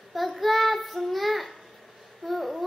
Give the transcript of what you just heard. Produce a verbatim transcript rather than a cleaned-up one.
Baga.